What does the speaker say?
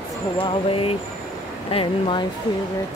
Huawei and my favorite.